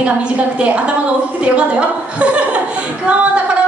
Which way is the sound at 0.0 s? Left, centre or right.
Right.